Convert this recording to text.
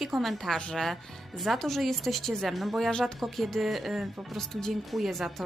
Komentarze, za to, że jesteście ze mną, bo ja rzadko kiedy po prostu dziękuję za to,